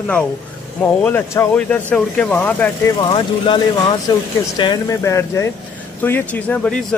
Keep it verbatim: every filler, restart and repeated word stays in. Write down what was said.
ना हो, माहौल अच्छा हो, इधर से उठ के वहाँ बैठे, वहाँ झूला ले, वहाँ से उठ के स्टैंड में बैठ जाए। तो ये चीज़ें बड़ी।